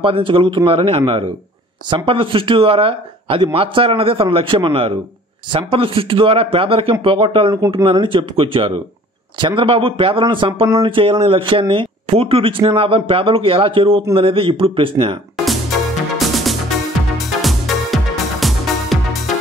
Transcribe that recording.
సంపాదించగలుగుతున్నారని అన్నారు. సంపద సృష్టి ద్వారా అది మార్చాలన్నదే తన లక్ష్యమన్నారు. సంపద సృష్టి ద్వారా పేదరికం పోగొట్టాలనుకుంటున్నానని చెప్పుకొచ్చారు. చంద్రబాబు పేదలను సంపన్నులను చేయాలనే లక్ష్యాన్ని poor to rich నినాదం పేదలకు ఎలా చేరువవుతుందనేది ఇప్పుడు ప్రశ్న.